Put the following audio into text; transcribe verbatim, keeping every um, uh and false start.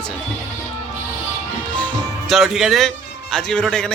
চলো ঠিক আছে, আজকে ভিডিওটা এখানে।